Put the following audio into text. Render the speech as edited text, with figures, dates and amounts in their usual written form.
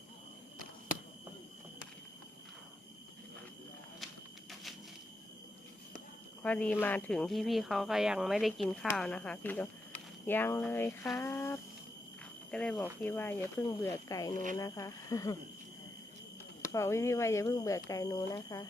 พอดีมาถึงพี่ๆเขาก็ยังไม่ได้กินข้าวนะคะ พี่ก็ ยังเลยครับ ก็เลยบอกพี่ว่าอย่าเพิ่งเบื่อไก่หนูนะคะ บอกพี่ๆว่าอย่าเพิ่งเบื่อไก่หนูนะคะ